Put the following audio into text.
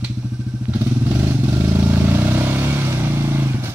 (no speech)